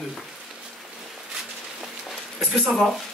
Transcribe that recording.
Est-ce que ça va?